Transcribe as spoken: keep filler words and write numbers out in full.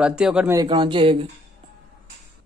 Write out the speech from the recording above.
ప్రతి ఒక్కటి మీరు ఇక్కడ నుంచి.